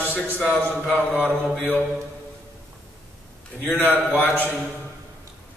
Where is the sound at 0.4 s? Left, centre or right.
Centre.